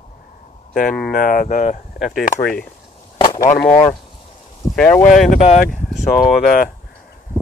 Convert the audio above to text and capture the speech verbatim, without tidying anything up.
Then uh, the F D three. One more fairway in the bag, so the